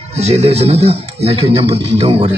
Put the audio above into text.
རྗེས་ཟློས་ཟེར་ན་ད་ཡང་ཁྱོད་མཉམ་པོ་འདོན་དགོས་རེད།